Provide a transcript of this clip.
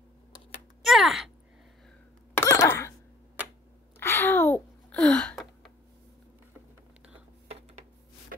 Ah! Ow! Ugh.